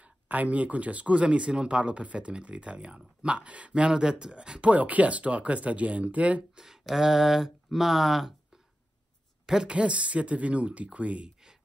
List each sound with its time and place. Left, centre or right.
0.0 s speech: right
6.5 s speech: centre
9.7 s speech: right